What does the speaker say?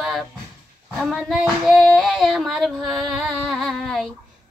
বাপ, আমার নাই রে আমার ভাই।